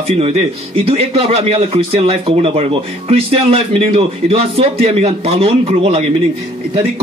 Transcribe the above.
Kafi nohoi de. Etu ekla para ami khan la Christian life kobo naparibo. Christian life meaning tu etu khan sob te ami khan palon kuribo lage, meaning tate.